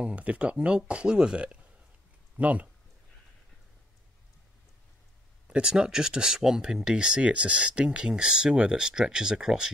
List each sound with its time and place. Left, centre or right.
0.0 s speech: right
2.3 s speech: right
5.5 s speech: centre